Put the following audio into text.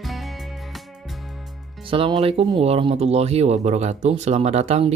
Assalamualaikum warahmatullahi wabarakatuh. Selamat datang di